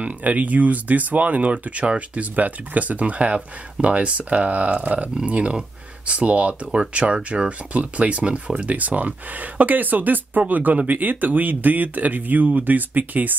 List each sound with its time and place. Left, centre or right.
0.0 s speech: right